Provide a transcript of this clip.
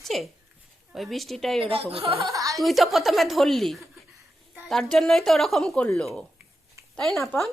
ওই বৃষ্টিটাই ওরকম করে। তুই তো প্রথমে ধরলি, তার জন্যই তো ওরকম করলো, তাই না পাম?